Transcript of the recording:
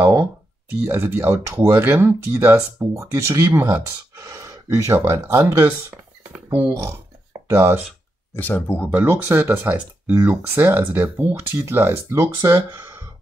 Die, also die Autorin, die das Buch geschrieben hat. Ich habe ein anderes Buch, das ist ein Buch über Luchse, das heißt Luchse, also der Buchtitel heißt Luchse.